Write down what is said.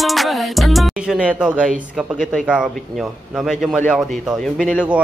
Issue nito guys, kapag ito ikakabit nyo, na medyo mali ako dito. Yung binili ko